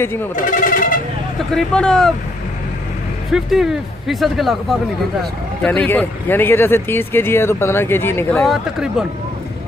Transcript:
KG में बताओ। तकरीबन 50% के लगभग निकलता है। यानी कि जैसे 30 केजी है तो 15 केजी निकला। हाँ, तकरीबन।